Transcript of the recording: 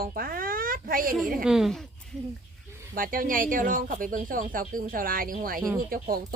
งป๊าดไผอย่างนี้นะ อืม บาดเจ้าใหญ่เจ้ารองเข้าไปเบิ่งซ่องสาวกึมสาวลายนี่ห่วยเห็นรูปเจ้าของ